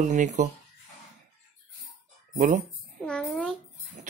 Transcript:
नहीं को बोलो।